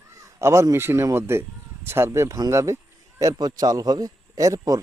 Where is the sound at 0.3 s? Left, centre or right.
Right.